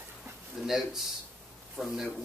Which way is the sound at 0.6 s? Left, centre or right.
Centre.